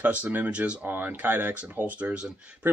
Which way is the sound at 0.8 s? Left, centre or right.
Right.